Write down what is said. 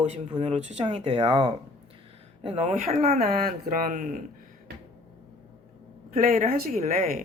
오신 분으로 추정이 돼요. 너무 현란한 그런 플레이를 하시길래.